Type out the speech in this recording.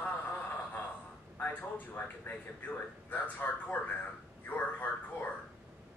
Ha ha ha ha. I told you I could make him do it. That's hardcore, man. You're hardcore.